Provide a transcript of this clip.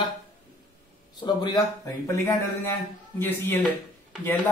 சொல்ல புரியுதா? இப்ப லிகாண்ட் எழுதுங்க. இங்க Cl, இங்க எல்லா.